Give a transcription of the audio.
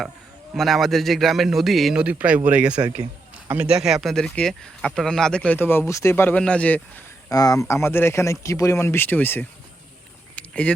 মানে আমাদের যে গ্রামের নদী, এই নদী প্রায় ভরে গেছে আর কি। আমি দেখাই আপনাদেরকে, আপনারা না দেখলে হয়তো বা বুঝতেই পারবেন না যে আমাদের এখানে কি পরিমাণ বৃষ্টি হয়েছে। এই যে।